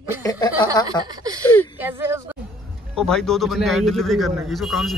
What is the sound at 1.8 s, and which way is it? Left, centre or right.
Speech, centre.